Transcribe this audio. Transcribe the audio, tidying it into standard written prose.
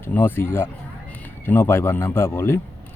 ကျွန်တော်ဆီကကျွန်တော် Viber နံပါတ်ပေါ့လေ။